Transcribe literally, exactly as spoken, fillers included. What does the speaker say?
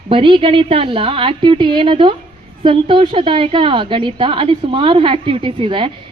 ಬರೀ ಗಣಿತ ಅಲ್ಲ, ಆಕ್ಟಿವಿಟಿ ಏನದು? ಸಂತೋಷದಾಯಕ ಗಣಿತ. ಅಲ್ಲಿ ಸುಮಾರು ಆಕ್ಟಿವಿಟೀಸ್ ಇದೆ.